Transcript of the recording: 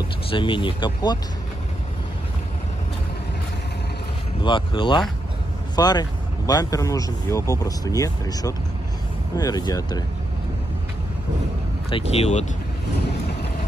К замене капот, два крыла, фары, бампер нужен, его попросту нет, решетка, ну и радиаторы. Такие вот.